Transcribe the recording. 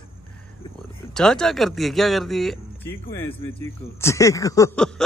चाचा करती है, क्या करती है? चीकू है इसमें, चीकू। चीकू।